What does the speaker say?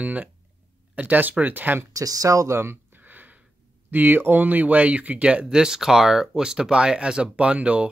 In a desperate attempt to sell them, the only way you could get this car was to buy it as a bundle.